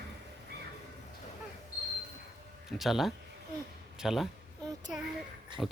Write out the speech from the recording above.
చాలా చాలా. చాలు.